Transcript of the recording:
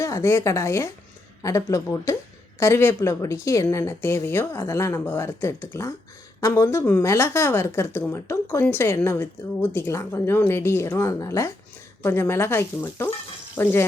அதே கடாயை அடுப்பில் போட்டு கறிவேப்பிலை பொடிக்கு என்னென்ன தேவையோ அதெல்லாம் நம்ம வறுத்து எடுத்துக்கலாம். நம்ம வந்து மிளகா வறுக்கிறதுக்கு மட்டும் கொஞ்சம் எண்ணெய் ஊற்றிக்கலாம். கொஞ்சம் நெடி ஏறும், அதனால் கொஞ்சம் மிளகாய்க்கு மட்டும் கொஞ்சம்.